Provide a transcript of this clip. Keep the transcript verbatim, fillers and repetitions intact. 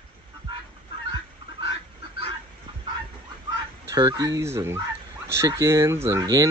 Turkeys and chickens and guinea.